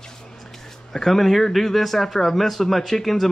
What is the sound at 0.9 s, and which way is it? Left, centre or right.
Speech, centre.